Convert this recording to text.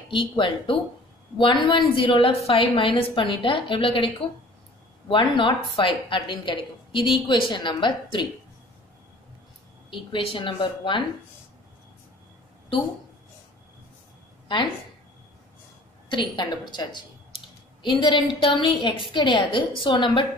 Equal to 110ல 5 minus பண்ணிட்டா எவ்வளோ கிடைக்கும்? 105 அப்படின்னு கிடைக்கும். இது equation number 3. Equation number 1, 2 and 3 கண்டுபிடிச்சாச்சு. இந்த ரெண்டு டேர்ம்லையும் எக்ஸ் கிடையாது. ஸோ நம்ம